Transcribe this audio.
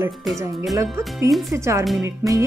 पलटते जाएंगे। लगभग 3 से 4 मिनट में ये।